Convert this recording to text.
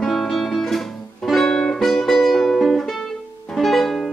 (no speech)